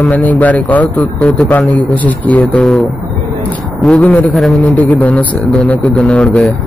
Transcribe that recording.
मैंने एक बार एक और तोते पालने की कोशिश की है तो वो भी मेरे घर में नहीं टिके, दोनों के दोनों उड़ गए।